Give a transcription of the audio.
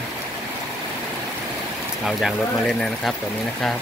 เอายางรถมาเล่นนะครับ ตอนนี้นะครับ